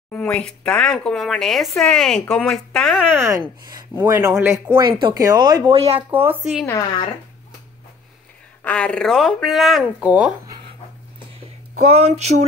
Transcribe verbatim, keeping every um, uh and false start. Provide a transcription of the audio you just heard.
¿Cómo están? ¿Cómo amanecen? ¿Cómo están? Bueno, les cuento que hoy voy a cocinar arroz blanco con chuleta.